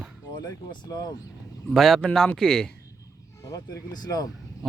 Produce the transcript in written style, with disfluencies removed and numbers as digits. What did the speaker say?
ওয়ালাইকুম আসসালাম। ভাই, আপনার নাম কি? মোহাম্মদ তরিকুল ইসলাম।